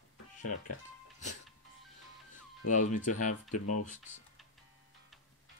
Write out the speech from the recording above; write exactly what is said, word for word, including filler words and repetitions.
Shut up, cat. Allows me to have the most.